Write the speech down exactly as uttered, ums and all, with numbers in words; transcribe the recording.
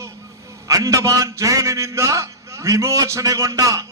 ಅಂಡಮಾನ್ ಜೈಲಿನಿಂದ ವಿಮೋಚನೆಗೊಂಡ.